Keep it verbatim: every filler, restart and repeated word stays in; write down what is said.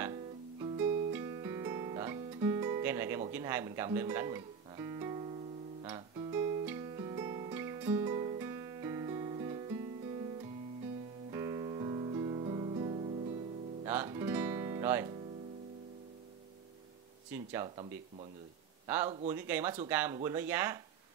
Đó, cây này là cây một chín hai, mình cầm lên mình đánh mình. À. À. Đó, rồi. Xin chào tạm biệt mọi người. Đó, quên cái cây Matsuoka mình quên nói giá.